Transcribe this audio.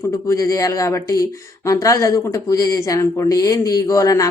పూజ చేయాలి కాబట్టి మంత్రాలు చదువుకుంటే పూజ చేశాను అనుకోండి, ఏంది ఈ గోల, నా